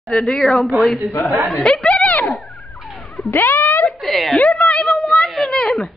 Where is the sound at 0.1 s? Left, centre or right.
Centre.